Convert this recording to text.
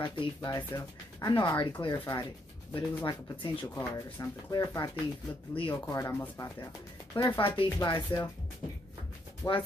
Thief by itself. I know I already clarified it, but it was like a potential card or something. Clarify Thief. Look, the Leo card almost popped out. Clarify Thief by itself. Why is